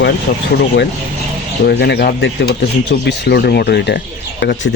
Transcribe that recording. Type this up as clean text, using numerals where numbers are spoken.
Coil, সব ছোটো coil. তো এখানে ঘাত দেখতে পাচ্ছেন 24 স্লটের মোটর, এটা দেখাচ্ছি।